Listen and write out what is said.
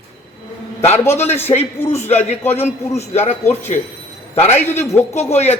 তার বদলে সেই পুরুষরা, যে কজন পুরুষ যারা করছে, তারাই যদি ভক্ষক হয়ে যায়।